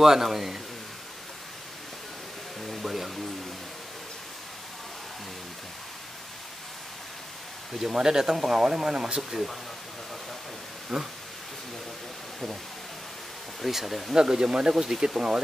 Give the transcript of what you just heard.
Namanya. Oh, Bali Agung. Iya, betul. Gajah Mada datang, pengawalnya mana masuk situ? Hah? Apa? Oh, keris ada. Enggak, Gajah Mada kok sedikit pengawalnya.